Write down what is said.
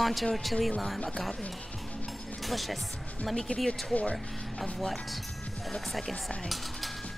Cilantro, chili, lime, agave. Delicious. Let me give you a tour of what it looks like inside.